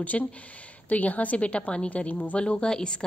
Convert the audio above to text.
तो यहाँ से बेटा पानी का रिमूवल होगा, इसका।